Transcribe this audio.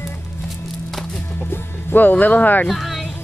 Whoa, a little hard.